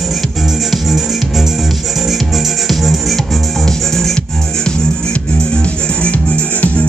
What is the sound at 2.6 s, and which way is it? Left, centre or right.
Music, centre.